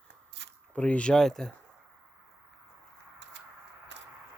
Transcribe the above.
Приїжджайте.